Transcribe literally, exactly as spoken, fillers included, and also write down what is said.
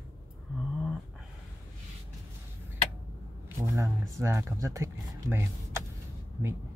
Đó. Vô lăng da cầm rất thích, mềm, mịn.